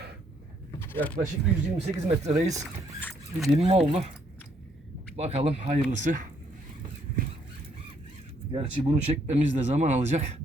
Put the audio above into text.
Yaklaşık 128 metredeyiz. Bir binme oldu. Bakalım hayırlısı. Gerçi bunu çekmemiz de zaman alacak.